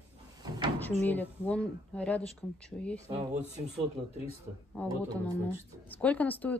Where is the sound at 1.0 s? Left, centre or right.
Centre.